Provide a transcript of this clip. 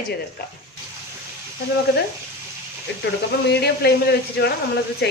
ചെയ്തെടുക്കാം. അപ്പം നമുക്കത് ഇട്ട് കൊടുക്കാം. അപ്പം മീഡിയം ഫ്ലെയിമിൽ വെച്ചിട്ട് വേണം നമ്മളത്.